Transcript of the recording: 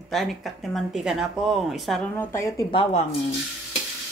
Tanikak ti mantika na po. Isaruno tayo ti bawang.